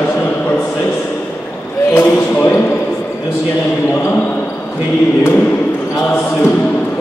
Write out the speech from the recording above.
On court 6, Chloe Choi, Luciana Yuwana, Katie Liu, Alice Su.